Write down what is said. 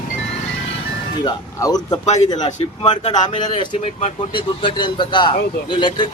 ಈಗ ಅವ್ರದ್ದು ತಪ್ಪಾಗಿದೆಯಲ್ಲ, ಶಿಫ್ಟ್ ಮಾಡ್ಕೊಂಡು ಆಮೇಲೆ ಎಸ್ಟಿಮೇಟ್ ಮಾಡ್ಕೊಟ್ಟು ದುಡ್ಡು ಕಟ್ರಿ ಅನ್ಬೇಕಾ? ಹೌದು. ನೀವು ಲೆಟರ್.